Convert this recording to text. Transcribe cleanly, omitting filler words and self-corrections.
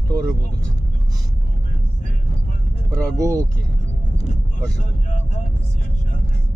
Торы будут. Прогулки.